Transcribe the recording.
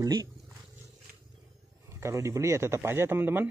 Kalau dibeli ya tetap aja teman-teman.